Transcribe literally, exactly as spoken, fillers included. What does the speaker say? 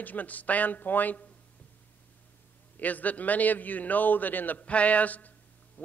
Management standpoint is that many of you know that in the past.